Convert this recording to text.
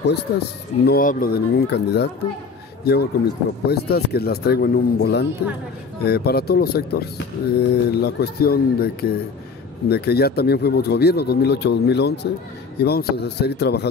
Propuestas, no hablo de ningún candidato, llego con mis propuestas que las traigo en un volante para todos los sectores. La cuestión de que ya también fuimos gobierno 2008-2011 y vamos a seguir trabajando.